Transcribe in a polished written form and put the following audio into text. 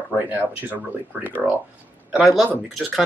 right now, but she's a really pretty girl. And I love them. You can just kind